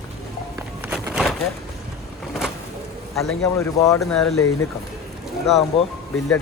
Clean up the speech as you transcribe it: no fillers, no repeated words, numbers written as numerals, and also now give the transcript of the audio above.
Okay, അല്ലെങ്കിൽ നമ്മൾ ഒരുപാട് നേരം ലൈൻ നിൽക്കണം. ഇതാകുമ്പോൾ ബില്ല്.